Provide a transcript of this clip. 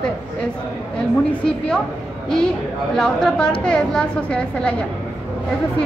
Es el municipio y la otra parte es la Sociedad de Celaya. Es decir,